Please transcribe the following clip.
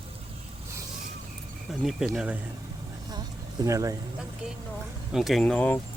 อันนี้เป็นอะไรฮะ เป็นอะไร กางเกงน้อง กางเกงน้อง